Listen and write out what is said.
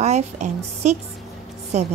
5 and 6, 7.